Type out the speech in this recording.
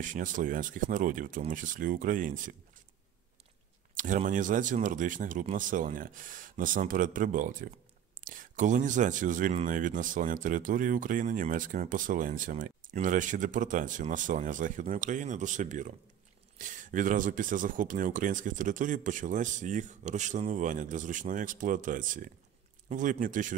Слов'янських народів, в тому числі українців, германізацію нордичних груп населення, насамперед прибалтів, колонізацію звільненої від населення території України німецькими поселенцями і нарешті депортацію населення Західної України до Сибіру. Відразу після захоплення українських територій почалось їх розчленування для зручної експлуатації. В липні.